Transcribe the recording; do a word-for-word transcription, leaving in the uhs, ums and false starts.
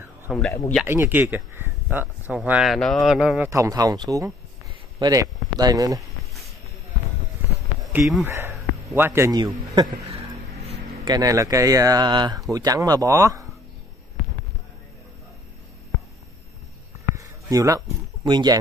Xong để một dãy như kia kìa. Đó, xong hoa nó nó, nó thòng thòng xuống mới đẹp. Đây nữa nè. Kiếm quá trời nhiều. Cây này là cây uh, mũi trắng mà bó. Nhiều lắm, nguyên dàn.